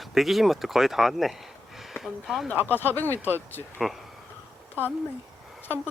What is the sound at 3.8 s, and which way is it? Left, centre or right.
Speech, centre.